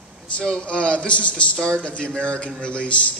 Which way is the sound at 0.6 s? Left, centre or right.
Left.